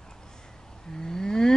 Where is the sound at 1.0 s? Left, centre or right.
Centre.